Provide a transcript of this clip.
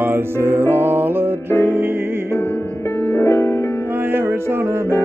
Was it all a dream? My Arizona.